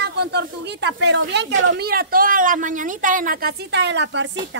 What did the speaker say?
Con tortuguita, pero bien que lo mira todas las mañanitas en la casita de la parcita.